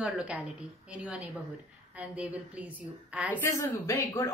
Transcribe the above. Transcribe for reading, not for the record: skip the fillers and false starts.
Your locality, in your neighborhood, and they will please you. As it is a very good.